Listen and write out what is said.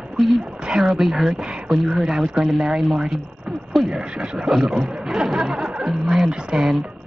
Were you terribly hurt when you heard I was going to marry Marty? Well, yes, a little. I understand.